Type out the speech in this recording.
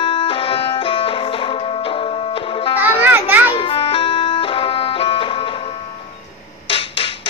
Tama, guys!